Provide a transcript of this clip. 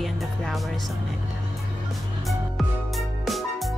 And the flowers on it.